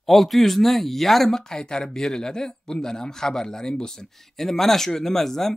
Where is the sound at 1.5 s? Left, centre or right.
Centre.